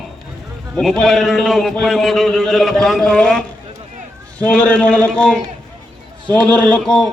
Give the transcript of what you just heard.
32, 33 డివిజన్ల ప్రాంతంలో సోదరిమణులకు, సోదరులకు.